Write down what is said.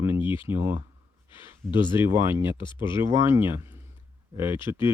Їхнього дозрівання та споживання. 4.